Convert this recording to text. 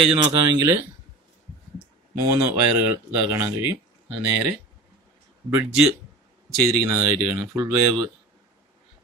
Page നോക്കാമെങ്കിൽ 3 വയറുകൾ ഇതാ കാണാൻ കഴിയും. അത് നേരെ ബ്രിഡ്ജ് ചെയ്തിരിക്കുന്നതായിട്ട് കാണാം. Full wave.